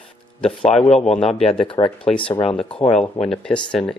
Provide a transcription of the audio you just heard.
The flywheel will not be at the correct place around the coil when the piston